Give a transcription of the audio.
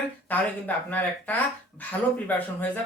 তাহলে কিন্তু আপনার একটা ভালো প্রিপারেশন হয়ে যাবে।